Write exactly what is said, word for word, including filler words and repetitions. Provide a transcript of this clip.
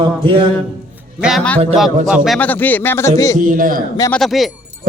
พเพียง แม่มาบอกบอกแม่มาทั้งพี่ แม่มาทั้งพี่ เต็มที่แล้ว แม่มาทั้งพี่